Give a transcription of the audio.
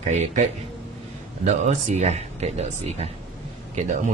Cái kệ đỡ xì gà, kệ đỡ xì gà, kệ đỡ.